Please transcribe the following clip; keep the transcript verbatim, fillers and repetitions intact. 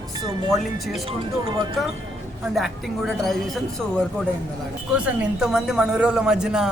So modelling చేసుకుంటూ ఒక పక్క అండ్ యాక్టింగ్ కూడా ట్రై చేశాను. So work out అయింది అలా. కోర్స్ అండ్ ఎంతమంది మన ఊరోళ్ళ మధ్యన.